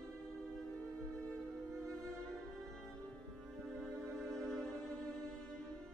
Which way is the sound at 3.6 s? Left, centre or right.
Centre.